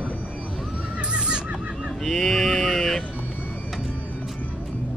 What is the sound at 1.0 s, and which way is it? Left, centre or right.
Neigh, right.